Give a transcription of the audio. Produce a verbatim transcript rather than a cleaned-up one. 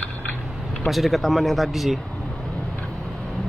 Masih dekat taman yang tadi sih.